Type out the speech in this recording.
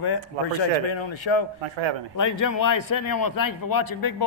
Appreciate you being on the show. Thanks for having me. Ladies and gentlemen, while you're sitting there, I want to thank you for watching Big Boy.